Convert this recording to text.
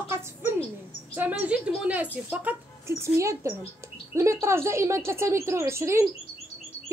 فني، ثمن جد مناسب، فقط 300 درهم. ال métrage دائما 3 متر و20.